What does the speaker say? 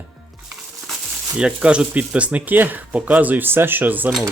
Як кажуть підписники, показуй все, що замовляв.